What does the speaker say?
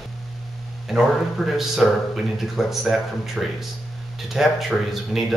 In order to produce syrup, we need to collect sap from trees. To tap trees, we need to